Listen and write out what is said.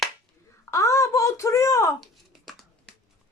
Aa, bu oturuyor.